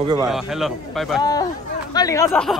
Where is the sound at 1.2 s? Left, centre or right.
Centre.